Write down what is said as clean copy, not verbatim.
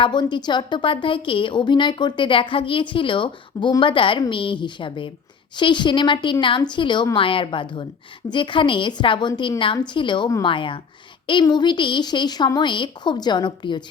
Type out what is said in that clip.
শ্রাবন্তী চট্টোপাধ্যায়কে অভিনয় করতে দেখা গিয়েছিল বুম্বাদার মেয়ে হিসাবে। সেই সিনেমাটির নাম ছিল মায়ার বাঁধন, যেখানে শ্রাবন্তীর নাম ছিল মায়া। এই মুভিটি সেই সময়ে খুব জনপ্রিয় ছিল।